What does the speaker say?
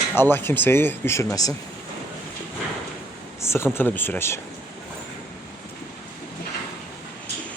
Allah kimseyi düşürmesin. Sıkıntılı bir süreç.